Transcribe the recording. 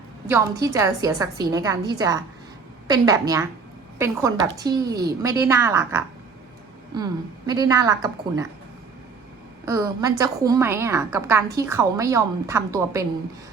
ยอมที่จะเสียศักดิ์ศรีในการที่จะ เป็นแบบเนี้ย เป็นคนแบบที่ไม่ได้น่ารักอะ่ะ ไม่ได้น่ารักกับคุณอะ่ะ เออ มันจะคุ้มไหมอ่ะ กับการที่เขาไม่ยอมทำตัวเป็น